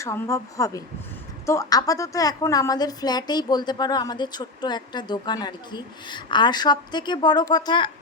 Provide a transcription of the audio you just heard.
সম্ভব হবে। তো আপাতত এখন আমাদের ফ্ল্যাটেই বলতে পারো আমাদের ছোট্ট একটা দোকান আর কি। আর সব থেকে বড় কথা।